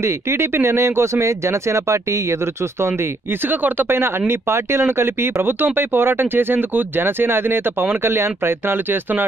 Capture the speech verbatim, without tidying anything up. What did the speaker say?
TDP నిర్ణయం కోసమే Janasena party ఎదురు చూస్తోంది. ఇసుక కొరతపైన అన్ని పార్టీలను కలిపి ప్రభుత్వంపై పోరాటం చేసేందుకు జనసేన అధినేత పవన్ కళ్యాణ్ ప్రయత్నాలు చేస్తున్నాడు.